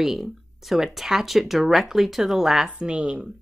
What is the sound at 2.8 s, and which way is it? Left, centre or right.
Speech, right.